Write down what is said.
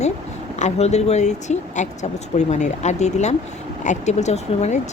আর হলুদের গুঁড়া দিচ্ছি 1 চামচ পরিমাণের, আর দিয়ে দিলাম 1 টেবিল চামচ পরিমাণের।